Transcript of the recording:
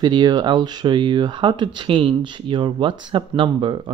Video, I'll show you how to change your WhatsApp number.